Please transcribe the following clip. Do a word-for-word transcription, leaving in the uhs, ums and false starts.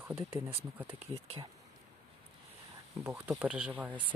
Ходити і не смикати квітки. Бо хто переживає.